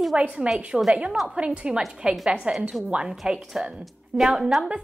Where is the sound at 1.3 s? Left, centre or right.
Right.